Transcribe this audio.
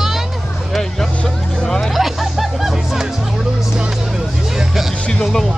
Yeah, you got something in your eye. You see there's four little stars in the middle. Do you see that? Did you see the little